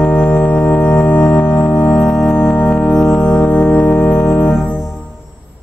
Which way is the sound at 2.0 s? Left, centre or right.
Centre.